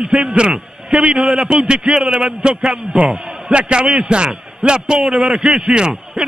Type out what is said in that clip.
Centro que vino de la punta izquierda, levantó campo. La cabeza la pone Bergessio.